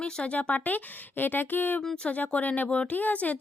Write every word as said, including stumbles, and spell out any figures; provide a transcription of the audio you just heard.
সোজা পাটে এটাকে সোজা করে নেব, ঠিক আছে।